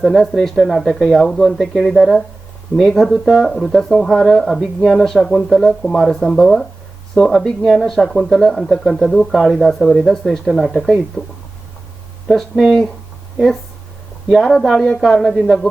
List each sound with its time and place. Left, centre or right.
0.0 s speech: centre
11.2 s speech: centre
12.4 s speech: centre
14.3 s speech: centre
15.1 s speech: centre